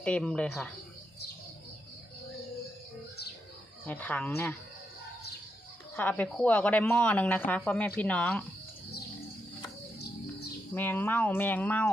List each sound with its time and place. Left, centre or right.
0.0 s speech: centre
3.8 s speech: centre
6.0 s speech: centre
10.8 s speech: centre